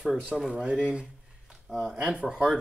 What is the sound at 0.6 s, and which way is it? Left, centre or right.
Speech, right.